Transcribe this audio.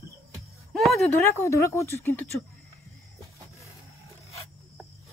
ধরে রাখো, ধরে রাখো কিন্তু।